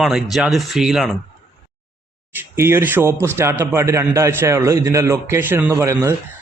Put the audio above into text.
ഇജാതി ഫീലാണ്. ഈ ഒരു ഷോപ്പ് സ്റ്റാർട്ടപ്പായിട്ട് 2 ആഴ്ചയുള്ളൂ. ഇതിന്റെ ലൊക്കേഷൻ എന്ന് പറയുന്നത്